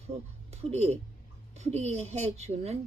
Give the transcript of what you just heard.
풀이해주는.